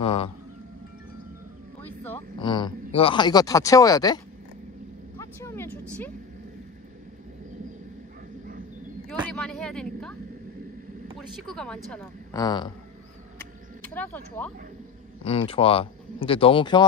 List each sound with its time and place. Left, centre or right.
0.0 s speech: centre
1.8 s speech: centre
5.2 s vehicle: centre
9.3 s speech: centre
11.1 s a woman's voice: centre
13.9 s a woman's voice: centre